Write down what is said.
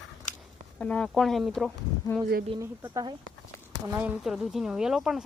અને આ કોણ હે મિત્રો, મુઝે ભી નહીં પતા હે. અને અહીંયા મિત્રો દૂધીનો વેલો પણ.